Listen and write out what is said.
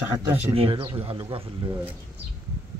حتى بس مش هيروحوا يعلقوها في.